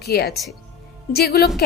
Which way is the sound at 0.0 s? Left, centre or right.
Left.